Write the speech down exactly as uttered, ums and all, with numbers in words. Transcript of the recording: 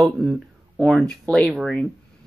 Potent orange flavoring.